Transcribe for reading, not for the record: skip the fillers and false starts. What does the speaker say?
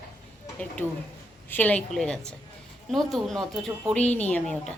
একটু সেলাই খুলে গেছে, নতুন, অথচ পরেই নি আমি ওটা।